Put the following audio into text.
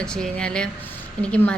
വെച്ച് കഴിഞ്ഞാൽ എനിക്ക്.